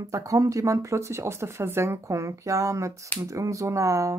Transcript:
Da kommt jemand plötzlich aus der Versenkung, ja, mit irgend so einer